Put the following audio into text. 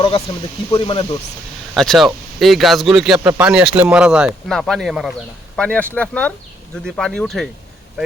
বড় গাছের মধ্যে কি পরিমাণে ধরছে। আচ্ছা, এই গাছগুলো কি আপনার পানি আসলে মারা যায়? না, পানি মারা যায় না। পানি আসলে আপনার যদি পানি উঠে।